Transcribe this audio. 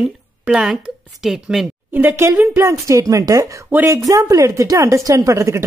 Planck statement. இந்த kelvin blank ஸ்டேட்மெண்ட்டை ஒரு எக்ஸாம்பிள் எடுத்துட்டு அண்டர்ஸ்டாண்ட் பண்றதுக்கு.